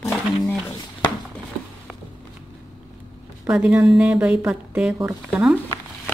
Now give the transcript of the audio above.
11/10. 11/10 കുറക്കണം.